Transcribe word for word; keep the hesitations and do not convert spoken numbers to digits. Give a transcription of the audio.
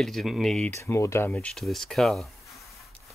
Didn't need more damage to this car.